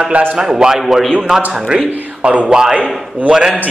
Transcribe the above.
Mark लास्टमा, why were you not hungry or why weren't.